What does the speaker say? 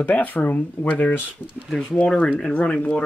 The bathroom where there's water and running water.